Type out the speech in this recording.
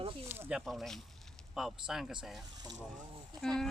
อย่าเป่าแรง เป่าสร้างกระแสความร้อน อืม